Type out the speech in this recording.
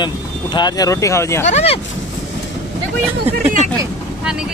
उठा दिया रोटी खाओ जी। गरम है, देखो ये मुकर रही आके खाने के।